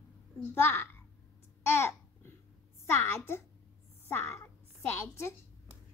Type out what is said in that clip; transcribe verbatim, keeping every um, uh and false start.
But, uh, sad, sad, said.